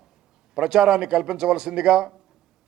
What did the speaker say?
ప్రచారాన్ని కల్పించవలసిందిగా.